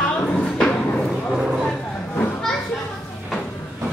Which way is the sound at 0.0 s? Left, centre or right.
Left.